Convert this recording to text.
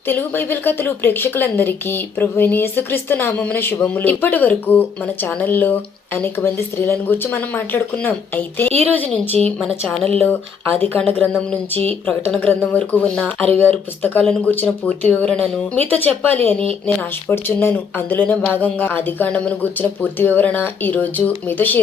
Telugu Bible కథలు ప్రేక్షకులందరికీ ప్రభువైన యేసుక్రీస్తు నామమున శుభములు. ఇప్పటి వరకు మన ఛానల్లో అనేక మంది స్త్రీలను గురించి మనం మాట్లాడుకున్నాం. అయితే ఈ రోజు నుంచి మన ఛానల్లో ఆదికాండ గ్రంథం నుంచి ప్రకటన గ్రంథం వరకు ఉన్న 66 పుస్తకాలను గురించిన పూర్తి వివరణను మీతో చెప్పాలి అని నేను ఆశపడుచున్నాను. అందులోనే భాగంగా ఆదికాండమును గురించిన పూర్తి వివరణ ఈ రోజు మీతో షేర్.